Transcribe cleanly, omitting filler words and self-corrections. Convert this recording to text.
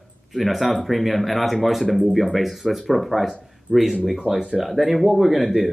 You know, sign up for premium, and I think most of them will be on basic. So let's put a price reasonably close to that. Then what we're going to do